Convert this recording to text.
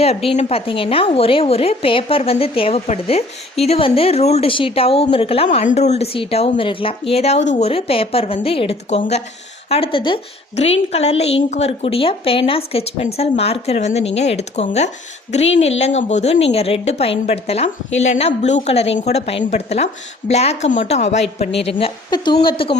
அப்படின்னு பார்த்தீங்கன்னா ஒரே ஒரு பேப்பர் வந்து தேவைப்படுது. இது வந்து ரூல்டு ஷீட்டாகவும் இருக்கலாம், அன்ரூல்டு ஷீட்டாகவும் இருக்கலாம். ஏதாவது ஒரு பேப்பர் வந்து எடுத்துக்கோங்க. அடுத்தது க்ரீன் கலரில் இங்க் வரக்கூடிய பேனா, sketch pencil, marker வந்து நீங்கள் எடுத்துக்கோங்க. க்ரீன் இல்லைங்கும் போது நீங்கள் ரெட்டு பயன்படுத்தலாம், இல்லைன்னா ப்ளூ கலரிங் கூட பயன்படுத்தலாம். பிளாக்கை மட்டும் அவாய்ட் பண்ணிடுங்க. இப்போ தூங்கத்துக்கு